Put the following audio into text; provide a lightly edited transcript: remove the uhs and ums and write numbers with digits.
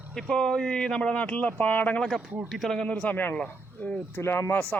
ഇപ്പോൾ ഈ നമ്മുടെ നാട്ടിലുള്ള പാടങ്ങളൊക്കെ പൂട്ടി തുടങ്ങുന്ന ഒരു സമയമാണല്ലോ, തുലാമാസം.